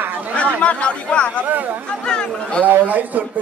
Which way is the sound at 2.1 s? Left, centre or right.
Left.